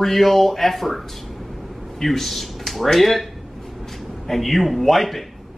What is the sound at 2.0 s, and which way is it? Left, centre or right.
Speech, centre.